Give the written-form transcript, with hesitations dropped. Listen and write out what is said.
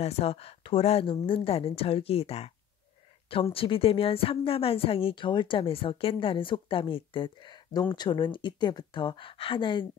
놀라서 돌아눕는다는 절기이다. 경칩이 되면 삼라만상이 겨울잠에서 깬다는 속담이 있듯 농촌은 이때부터 하나의